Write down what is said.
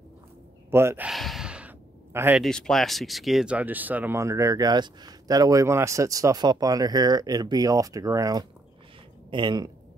But I had these plastic skids. I just set them under there, guys. That way when I set stuff up under here, it'll be off the ground. And